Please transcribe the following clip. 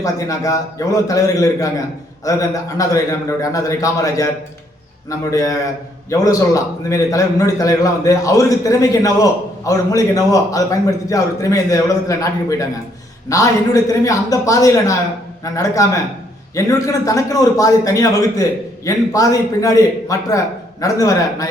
பார்த்தீங்கன்னாக்கா எவ்வளோ தலைவர்கள் இருக்காங்க. அதாவது அந்த அண்ணாதுரை, நம்மளுடைய அண்ணாதுரை, காமராஜர், நம்மளுடைய எவ்வளோ சொல்லலாம். இந்த மாதிரி தலைவர், முன்னாடி தலைவர்கள்லாம் வந்து அவருக்கு திறமைக்கு என்னவோ, அவர் மூளைக்கு என்னவோ அதை பயன்படுத்திட்டு அவர் திறமையை இந்த உலகத்தில் நாட்டிட்டு போயிட்டாங்க. நான் என்னுடைய திறமையை அந்த பாதையில் நான் நடக்காம என்னுக்குன்னு தனக்குன்னு ஒரு பாதை தனியாக வகுத்து என் பாதை பின்னாடி மற்ற நடந்து வர நான்.